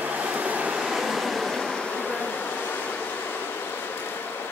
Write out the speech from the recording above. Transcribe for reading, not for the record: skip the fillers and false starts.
(no speech)